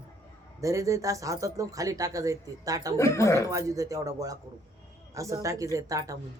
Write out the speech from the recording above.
धरे जायत असं हातातलं खाली टाका जायत ते ताटामध्ये, मटण वाजू जात एवढा गोळा करून असं टाकी जाय ताटामध्ये.